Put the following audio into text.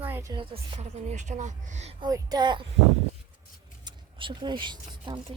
Знаєте, że to jest karton jeszcze na. Oj, te. Muszę pójść z tamtej.